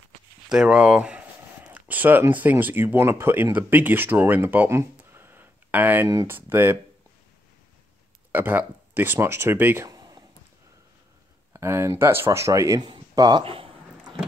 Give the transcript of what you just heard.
There are certain things that you want to put in the biggest drawer in the bottom, and they're about this much too big, and that's frustrating. But